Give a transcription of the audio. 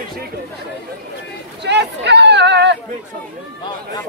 Jessica!